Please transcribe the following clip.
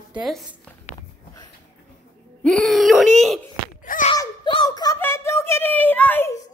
This. Noni! No, Cuphead, don't get any nice!